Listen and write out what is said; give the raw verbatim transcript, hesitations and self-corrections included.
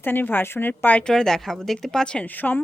পাকিস্তানি ভার্সনের পার্টওয়ার দেখাবো। দেখতে পাচ্ছেন।